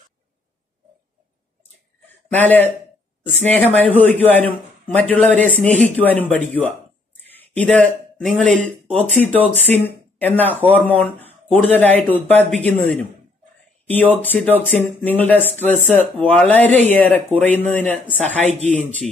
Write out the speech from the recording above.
4, സ്നേഹം അനുഭവിക്കുവാനും മറ്റുള്ളവരെ സ്നേഹിക്കുവാനും പഠിക്കുക. ഇത് നിങ്ങളിൽ ഓക്സിറ്റോക്സിൻ എന്ന ഹോർമോൺ കൂടുതലായിട്ട് ഉത്പാദിപ്പിക്കുന്നതിനും ഈ ഓക്സിറ്റോക്സിൻ നിങ്ങളുടെ സ്ട്രെസ് വളരെയേറെ കുറയുന്നതിന് സഹായിക്കുകയും ചെയ്യും.